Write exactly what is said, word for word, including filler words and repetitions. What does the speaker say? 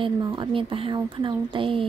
ហ្មងអត់មានប្រហោងក្នុងទេ។